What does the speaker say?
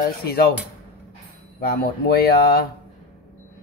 Xì dầu và một muôi.